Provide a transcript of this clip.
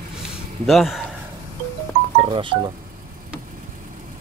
Да, крашено.